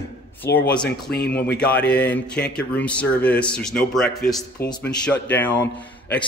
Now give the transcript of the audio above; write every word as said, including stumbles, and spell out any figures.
Floor wasn't clean when we got in, can't get room service, there's no breakfast, the pool's been shut down.